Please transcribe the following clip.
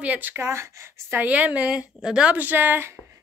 Owieczka, wstajemy. No dobrze.